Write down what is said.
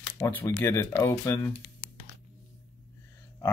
Once we get it open,